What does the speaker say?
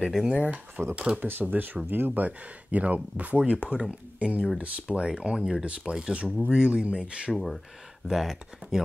It in there for the purpose of this review, but you know, before you put them in your display, on your display, just really make sure that,